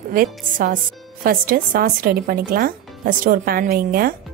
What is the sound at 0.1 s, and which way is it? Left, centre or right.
Speech, right.